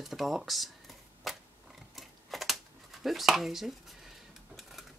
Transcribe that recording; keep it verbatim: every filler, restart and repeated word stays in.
Of the box. Oopsie daisy.